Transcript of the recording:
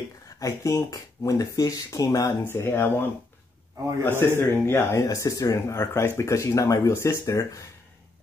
I think when the fish came out and said, "Hey, I want a sister in our Christ because she's not my real sister."